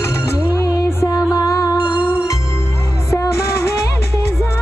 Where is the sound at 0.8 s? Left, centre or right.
Left.